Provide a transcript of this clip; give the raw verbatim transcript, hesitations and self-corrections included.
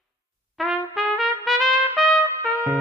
(no speech)